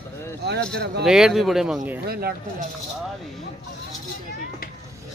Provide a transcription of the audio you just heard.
Rate भी बड़े मांगे हैं।